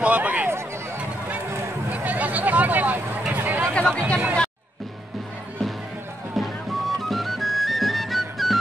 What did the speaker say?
Vamos aquí.